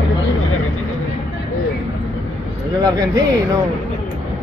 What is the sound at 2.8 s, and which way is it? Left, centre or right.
Speech, centre.